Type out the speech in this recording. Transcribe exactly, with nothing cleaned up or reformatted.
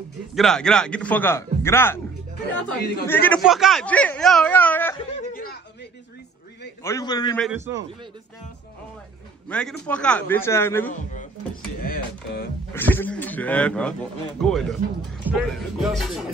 Get out, get out, get the fuck out. Get out. Yeah, get the fuck out, Jit. Yo, yo, yo. Get out and make this re remake this. Oh, you gonna remake this song? Remake this damn song. I don't like the beat. Man, get the fuck out, bitch ass nigga. This shit ass, cuz. Shit ass, bro. Go in there.